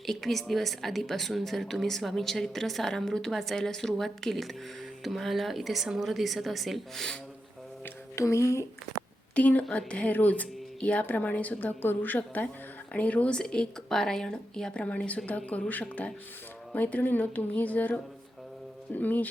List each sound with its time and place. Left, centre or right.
0.0 s a woman's voice: centre
8.1 s speech: left
9.3 s a woman's voice: left
13.3 s a woman's voice: centre; by 19.3 s left